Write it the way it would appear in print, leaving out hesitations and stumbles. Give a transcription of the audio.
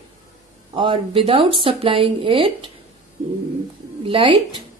or without supplying it light.